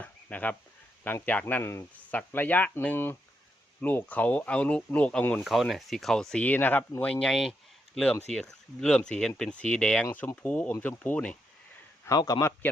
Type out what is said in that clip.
นะครับ หลังจากนั้นสักระยะหนึ่ง ลูกองุ่นเขาเนี่ยสีเข้าสีนะครับหน่วยใหญ่เริ่มสีเห็นเป็นสีแดงชมพูอมชมพูนี่ เขาก็มาเปลี่ยน